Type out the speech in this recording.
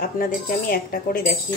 আপনাদেরকে আমি একটা করে দেখিয়ে।